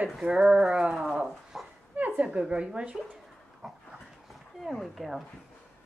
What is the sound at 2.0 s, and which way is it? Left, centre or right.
A woman's voice, right.